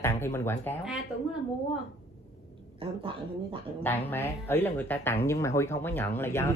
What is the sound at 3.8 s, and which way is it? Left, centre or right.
Speech, centre.